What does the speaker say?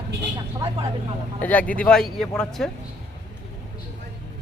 সবাই পড়াবেন মালা। এই যে এক দিদিভাই ইয়ে পড়াচ্ছে।